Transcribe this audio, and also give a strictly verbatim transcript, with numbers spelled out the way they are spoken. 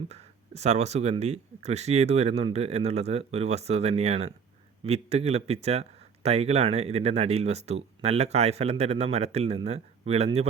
സർവസുഗന്ധി കൃഷി ചെയ്തു വരുന്നുണ്ട് എന്നുള്ളത് ഒരു വസ്തുത തന്നെയാണ്. വിത്ത് കിളിപ്പിച്ച തൈകളാണ് ഇതിന്റെ നടീൽ വസ്തു. നല്ല കായ്ഫലം തരുന്ന മരത്തിൽ നിന്ന് വിളഞ്ഞു.